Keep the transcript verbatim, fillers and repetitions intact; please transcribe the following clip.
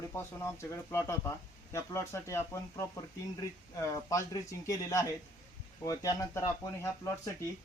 पासून आमच्याकडे प्लॉट होता. त्या प्लॉटसाठी आपण प्रॉपर तीन ड्रि पाच ड्रेचिंग केलेले आहेत व त्यानंतर आपण ह्या प्लॉटसाठी.